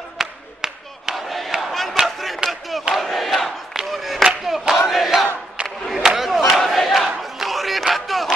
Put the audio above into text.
والمصري بده حرية، والسوري بده حرية، والسوري بده.